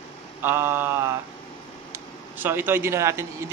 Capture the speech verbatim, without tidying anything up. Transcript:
Uh, so ito hindi na natin hindi.